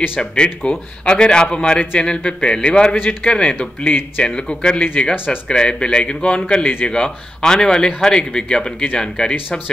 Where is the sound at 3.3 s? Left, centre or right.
Left.